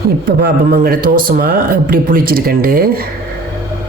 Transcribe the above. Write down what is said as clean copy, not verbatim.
இப்போ பார்ப்போம் எங்களோட தோசைமா எப்படி புளிச்சிருக்கண்டு.